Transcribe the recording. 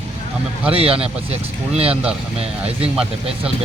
અમે ફરી અને પછી એક સ્કૂલની અંદર અમે હાઇજિંગ માટે સ્પેશિયલ.